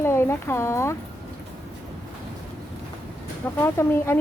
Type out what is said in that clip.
เลยนะคะ แล้วก็จะมีอัน